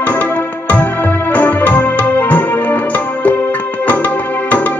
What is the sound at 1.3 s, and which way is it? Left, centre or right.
Music, left.